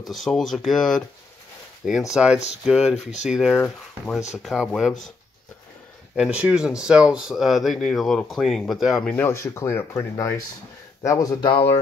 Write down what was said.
The soles are good. The inside's good, if you see there, minus the cobwebs. And the shoes themselves, they need a little cleaning, but they should clean up pretty nice. That was $1.